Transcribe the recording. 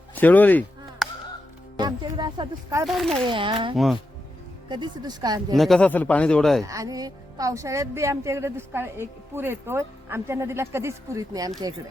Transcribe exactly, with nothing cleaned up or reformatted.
शेळोली. आमच्या इकडे असा दुष्काळ भाग नाही हा. मग कधीच दुष्काळ आमच्या नाही, कसं असेल, पाणी तेवढं आहे. आणि पावसाळ्यात बी आमच्या इकडे दुष्काळ एक पूर येतो. आमच्या नदीला कधीच पूर येत नाही आमच्या इकडे.